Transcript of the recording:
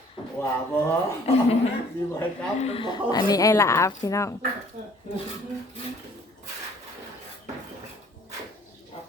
ว่าบ่ สิบ่ให้กลับมันบ่ อันนี้ไอ้หลาพี่น้อง